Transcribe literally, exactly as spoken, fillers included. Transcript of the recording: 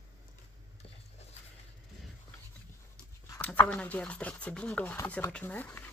A cała nadzieja w zdrapce bingo i zobaczymy.